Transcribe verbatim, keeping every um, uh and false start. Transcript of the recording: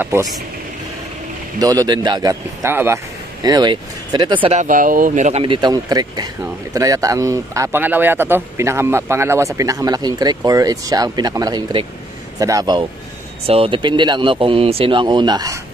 Tapos dulo din dagat. Tama ba? Anyway, so dito sa Davao, meron kami ditong creek. Oh, ito na yata ang ah, pangalawa yata to, Pinaka, pangalawa sa pinakamalaking creek or it's siya ang pinakamalaking creek sa Davao. So depende lang, no, kung sino ang una.